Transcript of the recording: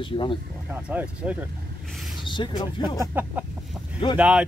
You run it? I can't say, it's a secret. It's a secret on fuel. Good. No,